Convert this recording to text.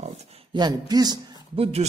Yəni biz bu düz.